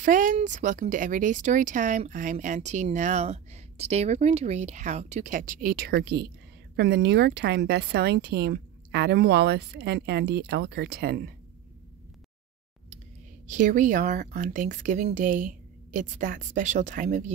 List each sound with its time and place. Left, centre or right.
0.0 s speech: right
13.5 s speech: right